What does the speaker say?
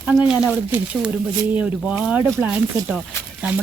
അങ്ങനെ ഞാൻ അവിടെ തിരിച്ചു പോരുമ്പോഴേ ഒരുപാട് പ്ലാന്റ്സ് കേട്ടോ. നമ്മുടെ.